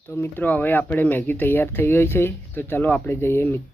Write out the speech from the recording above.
તો મિત્રો, હવે આપણે મેગી તૈયાર થઈ ગઈ છે, તો ચલો આપણે જઈએ.